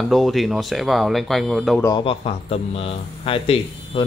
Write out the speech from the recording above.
Đô thì nó sẽ vào loanh quanh đâu đó vào khoảng tầm 2 tỷ, hơn.